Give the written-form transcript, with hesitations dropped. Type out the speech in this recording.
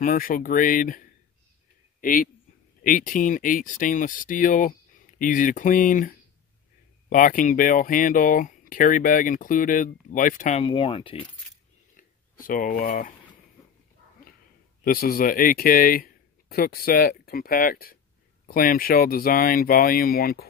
Commercial grade 18/8 stainless steel, easy to clean, locking bail handle, carry bag included, lifetime warranty. So this is a AK Cookset compact clamshell design, volume 1